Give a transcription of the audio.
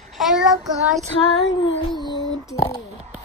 Hello guys, how are you doing?